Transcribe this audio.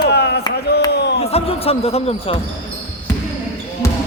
4점. 이게 3점 차입니다. 3점 차.